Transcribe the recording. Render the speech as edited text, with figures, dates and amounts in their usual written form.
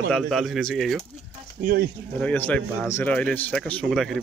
दालचिनी चाहिँ यही हो र यसलाई भाँचेर अहिले स्याक्क सुँग्दाखेरि।